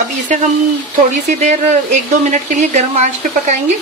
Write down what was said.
अब इसे हम थोड़ी सी देर 1-2 मिनट के लिए गर्म आंच पे पकाएंगे।